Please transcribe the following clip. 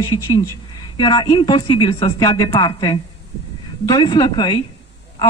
Era imposibil să stea departe. Doi flăcăi.